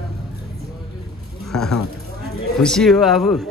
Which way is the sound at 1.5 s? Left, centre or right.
Centre.